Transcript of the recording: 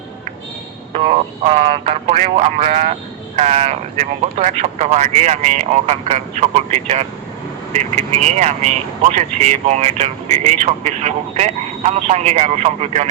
তো তারপরেও আমরা যেমন গত এক সপ্তাহ আগে আমি ওখানকার সকল টিচারদেরকে নিয়ে আমি বসেছি এবং এটার এই সব বিষয়গুলোতে আনুষঙ্গিক আরো সম্প্রতি অনেক।